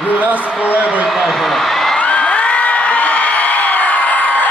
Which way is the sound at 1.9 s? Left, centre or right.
Left.